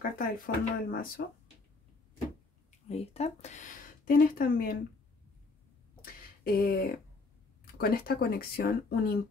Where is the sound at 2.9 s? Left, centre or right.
Left.